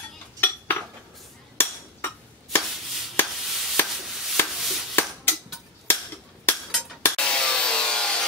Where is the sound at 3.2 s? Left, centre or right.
Left.